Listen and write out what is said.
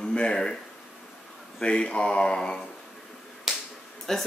Mary. They are. It's